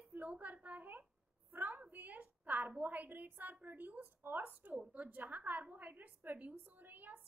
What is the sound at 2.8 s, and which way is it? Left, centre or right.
A woman's voice, right.